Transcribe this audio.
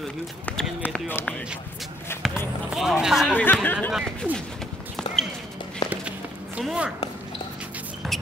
Anime 3 all game. One more.